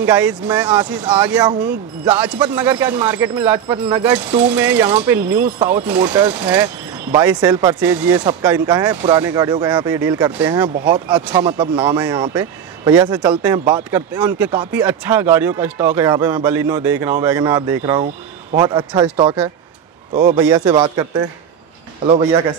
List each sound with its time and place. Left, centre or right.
0.0 s speech: centre; by 20.3 s right
20.3 s speech: centre
22.0 s speech: centre